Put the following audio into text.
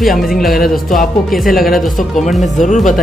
Amazing लग रहा है दोस्तों। आपको कैसे लग रहा है दोस्तों कमेंट में ज़रूर बताइए।